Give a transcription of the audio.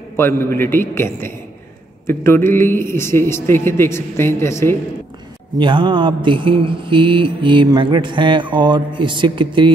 Permeability कहते हैं। Pictorially इसे इस तरीके देख सकते हैं, जैसे यहाँ आप देखेंगे कि ये मैग्नेट्स हैं और इससे कितनी